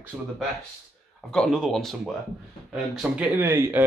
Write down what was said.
Some of the best. I've got another one somewhere because I'm getting a